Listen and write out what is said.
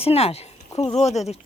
না, খুব রোদ ওদিক।